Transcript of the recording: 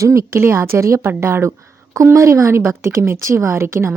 మిక్కిలి ఆశ్చర్యపడ్డాడు. కుమ్మరివాని భక్తికి మెచ్చి వారికి.